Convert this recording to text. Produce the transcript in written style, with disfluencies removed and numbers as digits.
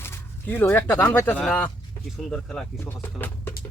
কি লো, একটা ধান পাইতাছি না। কি সুন্দর খেলা, কি সহজ খেলা।